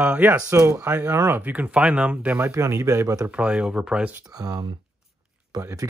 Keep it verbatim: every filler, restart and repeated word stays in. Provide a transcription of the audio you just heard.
Uh, yeah, so I, I don't know if you can find them. They might be on eBay, but they're probably overpriced. Um, but if you